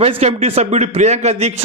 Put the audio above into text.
Committee సభ్యుడు ప్రియాంక దీక్షిత్.